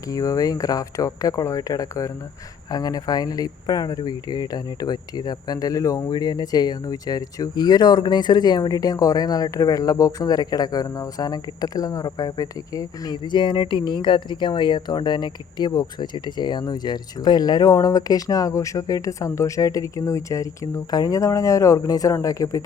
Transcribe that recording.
Give അവേയും ക്രാഫ്റ്റും ഒക്കെ കുളമായിട്ട് കിടക്കുമായിരുന്നു. അങ്ങനെ ഫൈനലി ഇപ്പോഴാണ് ഒരു വീഡിയോ ഇടാനായിട്ട് പറ്റിയത്. അപ്പോൾ എന്തായാലും ലോങ് വീഡിയോ തന്നെ ചെയ്യാമെന്ന് വിചാരിച്ചു. ഈ ഒരു ഓർഗനൈസർ ചെയ്യാൻ വേണ്ടിയിട്ട് ഞാൻ കുറേ നാളായിട്ടൊരു വെള്ള ബോക്സും തിരക്കി കിടക്കുമായിരുന്നു. അവസാനം കിട്ടത്തില്ലെന്ന് ഉറപ്പായപ്പോഴത്തേക്ക് പിന്നെ ഇത് ചെയ്യാനായിട്ട് ഇനിയും കാത്തിരിക്കാൻ വയ്യാത്തതുകൊണ്ട് തന്നെ കിട്ടിയ ബോക്സ് വെച്ചിട്ട് ചെയ്യാമെന്ന് വിചാരിച്ചു. അപ്പോൾ എല്ലാവരും ഓണം വെക്കേഷനും ആഘോഷമൊക്കെ ആയിട്ട് സന്തോഷമായിട്ടിരിക്കുന്നു വിചാരിക്കുന്നു. കഴിഞ്ഞ തവണ ഞാൻ ഒരു ഓർഗനൈസർ ഉണ്ടാക്കിയപ്പോഴത്തേക്ക്